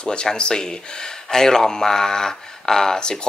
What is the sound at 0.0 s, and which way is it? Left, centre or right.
Speech, left.